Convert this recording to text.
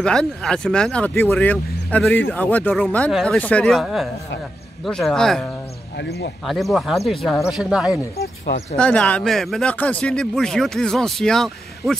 Tebɛen Ɛetman, ad ɣ-d-iwerri abrid ɣer Wad Ṛṛuman, ad ɣ-isali. علي موح. علي موح، عندك رشيد معيني. Anɛam, mlaqan sin les Bougiot, les anciens, ur.